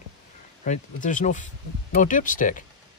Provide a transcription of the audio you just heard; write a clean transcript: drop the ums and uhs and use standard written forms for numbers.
Right? But there's no dipstick.